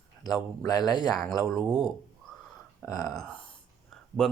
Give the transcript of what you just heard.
เราหลายๆอย่างเรารู้ เบื้อง